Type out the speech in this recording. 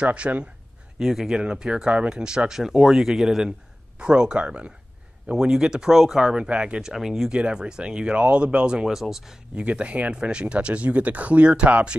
Construction, you could get it in a pure carbon construction, or you could get it in ProCarbon. And when you get the Pro Carbon package, I mean, you get everything. You get all the bells and whistles. You get the hand finishing touches. You get the clear top sheet.